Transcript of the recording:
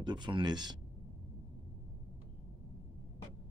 Up from this.